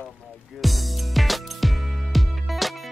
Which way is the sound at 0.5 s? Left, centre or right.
Centre.